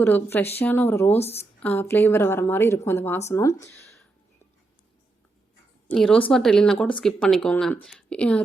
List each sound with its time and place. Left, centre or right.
0.0 s a woman's voice: centre
5.9 s speech: centre